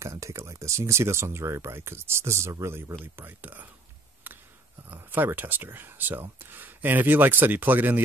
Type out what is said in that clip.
Kind of take it like this. You can see this one's very bright because this is a really, really bright fiber tester. So, and if you, like I said, you plug it in the